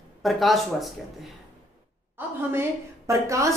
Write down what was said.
प्रकाश वर्ष कहते हैं। अब हमें प्रकाश